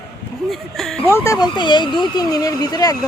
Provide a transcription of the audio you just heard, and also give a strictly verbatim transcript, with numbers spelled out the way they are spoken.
বলতে বলতে এই দুই তিন দিনের ভিতরে একদম।